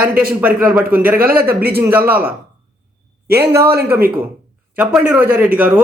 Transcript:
Sanitation పరికరాలు పట్టుకుని తిరగాల, లేకపోతే బ్లీచింగ్ చల్లాలా? ఏం కావాలి ఇంకా మీకు చెప్పండి రోజారెడ్డి గారు.